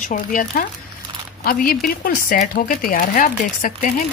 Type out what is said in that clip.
छोड़ दिया था। अब ये बिल्कुल सेट होके तैयार है, आप देख सकते हैं।